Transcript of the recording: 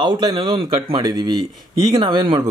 Outline ಅಲ್ಲಿ ಒಂದು cut ಮಾಡಿದೀವಿ. ಈಗ ನಾವೇನ್ ಮಾಡ್ಬೇಕು?